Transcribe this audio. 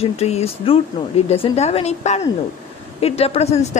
Tree is root node. It doesn't have any parent node. It represents the